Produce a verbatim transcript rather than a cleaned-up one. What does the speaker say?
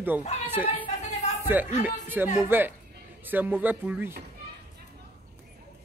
Donc, c'est mauvais. C'est mauvais pour lui.